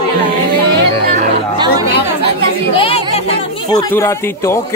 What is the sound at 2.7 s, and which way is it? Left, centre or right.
Speech, centre.